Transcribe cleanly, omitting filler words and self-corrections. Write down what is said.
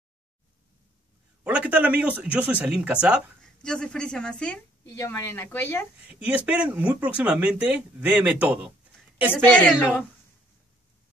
Hola, ¿qué tal amigos? Yo soy Salim Kassab. Yo soy Frisia Macín. Y yo Mariana Cuellar. Y esperen muy próximamente DM Todo. ¡Espérenlo!